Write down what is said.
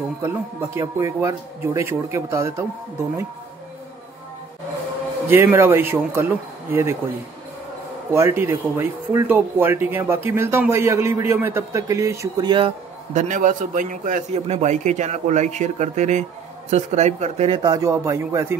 शौक कर लो। बाकी आपको एक बार जोड़े छोड़ के बता देता हूँ दोनों ही। ये मेरा भाई शौक कर लो, ये देखो जी क्वालिटी देखो भाई, full top quality के हैं। बाकी मिलता हूँ भाई अगली वीडियो में, तब तक के लिए शुक्रिया, धन्यवाद सब भाइयों का। ऐसी अपने भाई के चैनल को लाइक शेयर करते रहे, सब्सक्राइब करते रहे, ताकि आप भाइयों को ऐसी।